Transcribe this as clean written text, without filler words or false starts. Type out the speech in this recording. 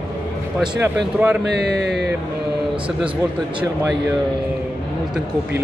Pasiunea pentru arme se dezvoltă cel mai mult în copilărie.